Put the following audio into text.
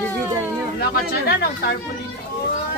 Wala ka dyan na ng tarpaulin.